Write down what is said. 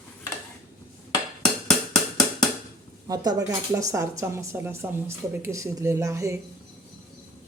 आता बघा, आपला सारचा मसाला असा मस्तपैकी शिजलेला आहे.